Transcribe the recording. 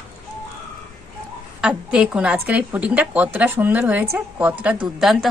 আর দেখুন আজকের এই পুডিংটা কতটা সুন্দর হয়েছে, কতটা দুর্দান্ত।